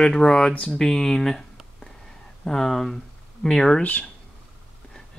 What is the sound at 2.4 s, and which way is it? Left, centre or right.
Speech, centre.